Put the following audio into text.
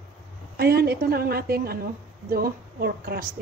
Ayan, ito na ang ating dough or crust.